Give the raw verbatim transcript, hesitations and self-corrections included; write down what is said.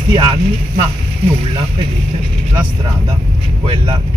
Anni, ma nulla, vedete la strada quella.